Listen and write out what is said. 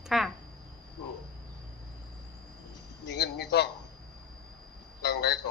ค่ะ มีเงินมีทองหลั่งไหลเข้า